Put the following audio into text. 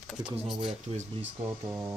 Tylko znowu jak tu jest blisko, to.